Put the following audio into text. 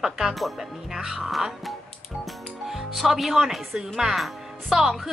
ปากกากดแบบนี้นะคะ ชอบยี่ห้อไหนซื้อมา 2 คือ